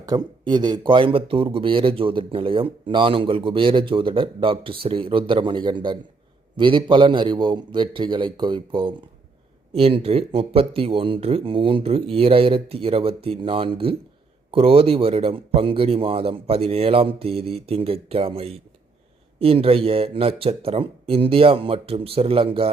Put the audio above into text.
வணக்கம். இது கோயம்புத்தூர் குபேர ஜோதிட நிலையம். நான் உங்கள் குபேர ஜோதிடர் டாக்டர் ஸ்ரீ ருத்ரமணிகண்டன். விதிப்பலன் அறிவோம், வெற்றிகளை குவிப்போம். இன்று 31/3/2024, குரோதி வருடம் பங்குனி மாதம் 17ஆம் தேதி திங்கட்கிழமை. இன்றைய நட்சத்திரம் இந்தியா மற்றும் ஸ்ரீலங்கா.